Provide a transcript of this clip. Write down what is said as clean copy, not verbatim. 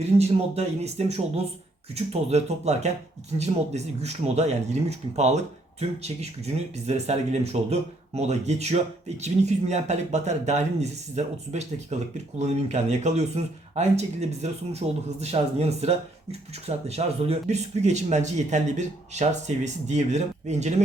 Birinci modda yine istemiş olduğunuz küçük tozları toplarken ikinci modda ise güçlü moda, yani 23.000 PA'lık tüm çekiş gücünü bizlere sergilemiş oldu moda geçiyor ve 2200 mAh'lik batarya dahilinde ise sizler 35 dakikalık bir kullanım imkanı yakalıyorsunuz. Aynı şekilde bizlere sunmuş olduğu hızlı şarjın yanı sıra 3,5 saatte şarj oluyor. Bir süpürge için bence yeterli bir şarj seviyesi diyebilirim. Ve inceleme